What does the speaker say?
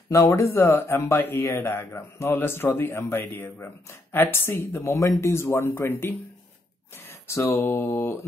Now what is the M by AI diagram? Now let's draw the M by diagram. At C, the moment is 120. So